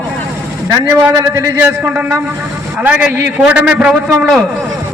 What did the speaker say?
ధన్యవాదాలు తెలియజేసుకుంటున్నాం. అలాగే ఈ కూటమి ప్రభుత్వంలో.